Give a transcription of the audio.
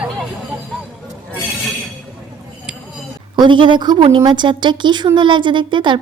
ওদিকে দেখো পূর্ণিমার চাঁদটা কি সুন্দর লাগছে দেখতে। তার।